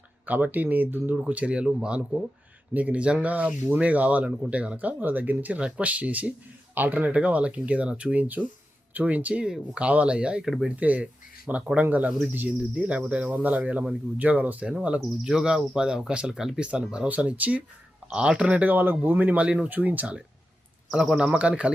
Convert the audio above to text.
కాబట్టి నీ దుందుడుకు చర్యలు మానుకో. నీకు నిజంగా భూమే కావాలనుకుంటే కనుక వాళ్ళ దగ్గర నుంచి రిక్వెస్ట్ చేసి ఆల్టర్నేట్గా వాళ్ళకి ఇంకేదైనా చూయించి కావాలయ్యా ఇక్కడ పెడితే మన కొడంగల్ అభివృద్ధి చెందుద్ది, లేకపోతే వందల వేల మందికి ఉద్యోగాలు వస్తాయని వాళ్ళకు ఉద్యోగ ఉపాధి అవకాశాలు కల్పిస్తాను భరోసానిచ్చి ఆల్టర్నేట్గా వాళ్ళకు భూమిని మళ్ళీ నువ్వు చూపించాలి, వాళ్ళకు నమ్మకాన్ని.